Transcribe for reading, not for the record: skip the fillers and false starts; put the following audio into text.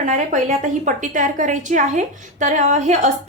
करणार आहे. पहिले आता ही पट्टी तयार करायची आहे. तर हे अस्तर.